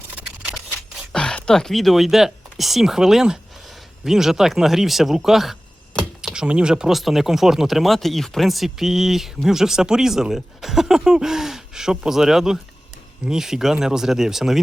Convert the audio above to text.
Так, відео йде 7 хвилин. Він вже так нагрівся в руках, що мені вже просто некомфортно тримати, і, в принципі, ми вже все порізали. Що по заряду? Ніфіга не розрядився. Ну, він